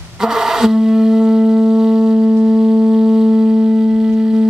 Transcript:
(no speech)